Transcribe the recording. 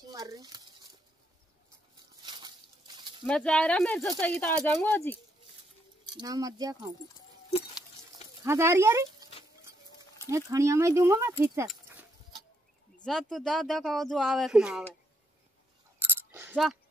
मर रही। मैं जा रहा, मेरे चाचा की तो आ जाऊंगा आज ही। ना मत जा खाऊं। कहाँ जा रही है रे? मैं खनिया में दूंगा मैं फिर। जा तू दादा का जो आवे कि ना आवे। जा।